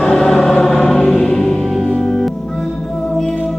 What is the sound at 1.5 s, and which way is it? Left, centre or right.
Music, centre.